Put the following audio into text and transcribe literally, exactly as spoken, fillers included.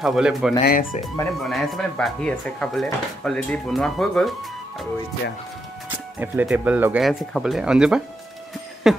খাবলৈ বনাই আছে, মানে বনাই আছে মানে বাঢ়ি আছে খাবলৈ, অলৰেডি বনোৱা হৈ গ'ল। আৰু এতিয়া এইফালে টেবুল লগাই আছে খাবলৈ। অঞ্জুপা।